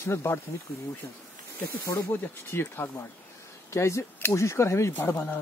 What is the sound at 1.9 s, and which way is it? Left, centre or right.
Speech, left.